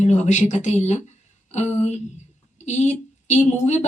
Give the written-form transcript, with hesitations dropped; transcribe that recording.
ಹೇಳುವ ಅವಶ್ಯಕತೆ ಇಲ್ಲ. ಈ ಮೂವಿ.